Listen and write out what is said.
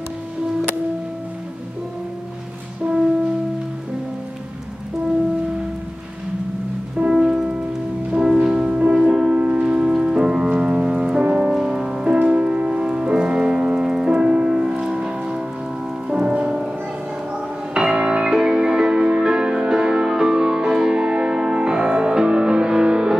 (no speech)